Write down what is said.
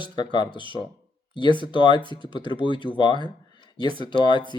Така карта, що є ситуації, які потребують уваги, є ситуації,